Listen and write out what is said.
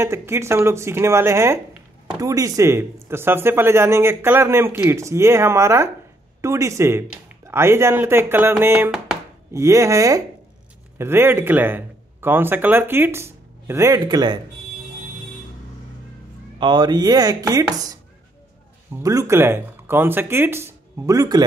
तो किड्स हम लोग सीखने वाले हैं 2D shape. तो सबसे पहले जानेंगे colour name kids. ये हमारा 2D shape. आइए जान लेते हैं कलर नेम। ये है रेड कलर। कौन सा colour kids? Red colour. और ये है kids blue colour. कौन सा kids? Blue colour.